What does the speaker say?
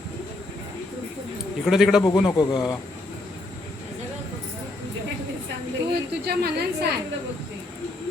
इकडे तिकडे बघू नको ग. तू तुझ्या मनात सांग.